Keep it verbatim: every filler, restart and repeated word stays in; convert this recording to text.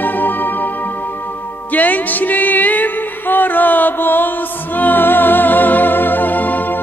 Gençliğim harap olsa.